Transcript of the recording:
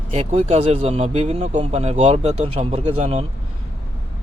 একই কাজের জন্য বিভিন্ন কোম্পানির গড় বেতন সম্পর্কে জানুন।